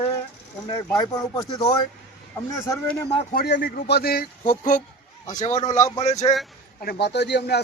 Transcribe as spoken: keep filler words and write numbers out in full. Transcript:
એમને એક ભાઈ પણ ઉપસ્થિત હોય. અમને સર્વેને મા ખોડિયારની કૃપાથી ખૂબ ખૂબ આ સેવાનો લાભ મળે છે અને માતાજી અમને.